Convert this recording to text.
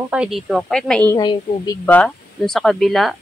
Kaya dito ako. Kahit maingay yung tubig ba, dun sa kabila.